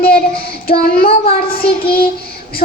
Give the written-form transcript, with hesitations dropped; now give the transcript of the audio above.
জন্মবার্ষিকী।